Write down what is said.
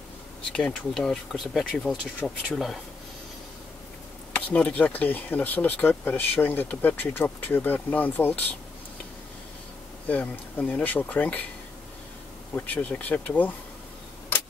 Scan tool dies because the battery voltage drops too low. It's not exactly an oscilloscope, but it's showing that the battery dropped to about 9 volts on the initial crank, which is acceptable.